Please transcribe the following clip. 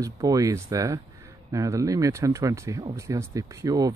Buoys there. Now the Lumia 1020 obviously has the pure.